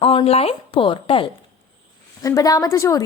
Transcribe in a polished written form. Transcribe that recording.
Online portal. ഒൻപതാമത്തെ ചോദ്യം.